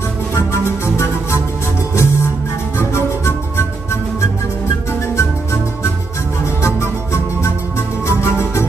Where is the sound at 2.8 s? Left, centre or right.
Left.